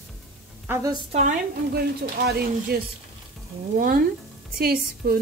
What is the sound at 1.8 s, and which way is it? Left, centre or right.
Speech, right.